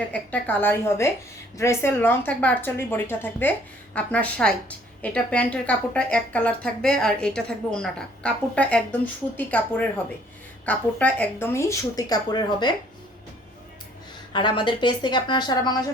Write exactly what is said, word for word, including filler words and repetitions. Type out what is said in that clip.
একটা কালারই হবে। ড্রেসের লং থাকবে আটচল্লিশ, বডিটা থাকবে আপনার ষাট। এটা প্যান্টের কাপড়টা এক কালার থাকবে, আর এটা থাকবে ওড়নাটা। কাপড়টা একদম সুতি কাপড়ের হবে, কাপড়টা একদমই সুতি কাপড়ের হবে। আর আমাদের পেজ থেকে আপনারা সারা বাংলাদেশে।